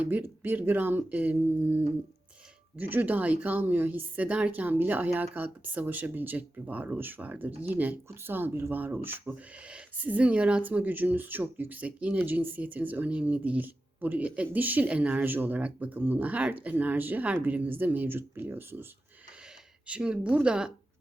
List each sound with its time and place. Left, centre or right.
0.0 s speech: right
8.1 s speech: right
10.0 s a woman's voice: right
10.6 s speech: right
12.1 s speech: right
19.9 s a woman's voice: centre